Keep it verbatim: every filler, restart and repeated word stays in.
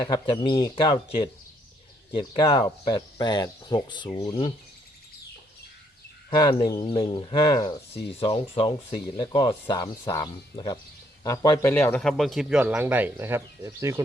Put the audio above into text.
นะครับจะมี เก้า เจ็ด เจ็ด เก้า แปด แปด หก ศูนย์ ห้า หนึ่ง หนึ่ง ห้า สี่ สอง สอง สี่ และก็ สาม สาม นะครับอ่ะปล่อยไปแล้วนะครับเบิ่งคลิปย้อนหลังได้นะครับ FC คุณ